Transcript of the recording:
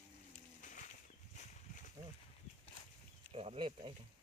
អត់លេបទៅអីទេ។